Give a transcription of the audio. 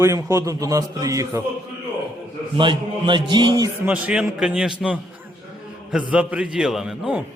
Своїм ходом до нас приїхав. Надійність машин, звісно, за пределами. Ну,